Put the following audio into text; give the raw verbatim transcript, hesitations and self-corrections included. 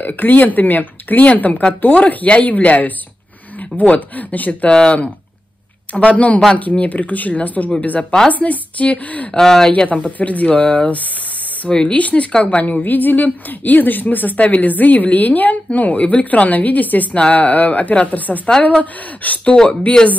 Клиентами, клиентом которых я являюсь. Вот, значит, в одном банке меня переключили на службу безопасности, я там подтвердила свою личность, как бы они увидели. И, значит, мы составили заявление, ну, и в электронном виде, естественно, оператор составила, что без